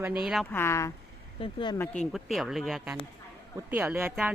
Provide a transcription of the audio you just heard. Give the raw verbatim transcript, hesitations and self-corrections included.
วันนี้เราพาเพื่อนๆมากินก๋วยเตี๋ยวเรือกันก๋วยเตี๋ยวเรือเจ้า